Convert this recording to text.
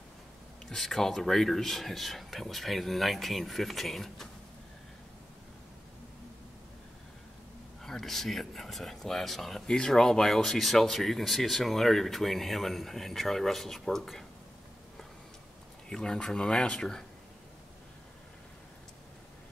This is called The Raiders. It was painted in 1915. Hard to see it with a glass on it. These are all by O.C. Seltzer. You can see a similarity between him and Charlie Russell's work. He learned from the master.